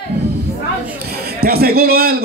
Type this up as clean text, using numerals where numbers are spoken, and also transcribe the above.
Te aseguro algo.